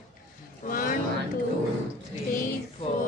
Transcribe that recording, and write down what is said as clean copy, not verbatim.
1, 2, 3, 4.